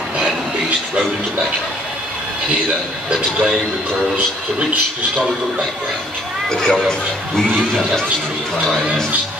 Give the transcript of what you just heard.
Man and beast rode into battle, an era that today recalls the rich historical background that helped weave the tapestry of Thailand's.